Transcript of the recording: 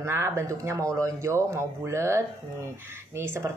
Nah, bentuknya mau lonjong, mau bulat. Nih seperti.